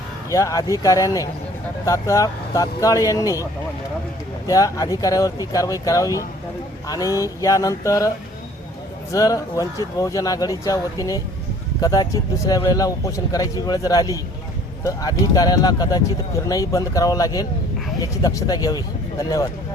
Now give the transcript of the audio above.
या अधिकाऱ्याने तात्काळ यांनी त्या अधिकाऱ्यावरती कारवाई करावी आणि यानंतर जर वंचित बहुजन आघाडीच्या वतीने कदाचित दुसऱ्या वेळेला उपोषण करायची वेळ जर आली तर अधिकाऱ्याला कदाचित फिरणंही बंद करावं लागेल, याची दक्षता घ्यावी. धन्यवाद.